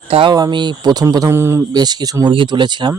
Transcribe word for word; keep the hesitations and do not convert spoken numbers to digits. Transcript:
তাও আমি প্রথম প্রথম বেশ কিছু মুরগি তুলেছিলাম।